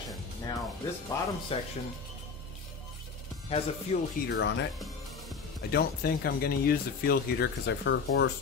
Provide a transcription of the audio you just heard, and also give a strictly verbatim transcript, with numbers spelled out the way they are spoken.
Now, this bottom section has a fuel heater on it. I don't think I'm gonna use the fuel heater 'cause I've heard horror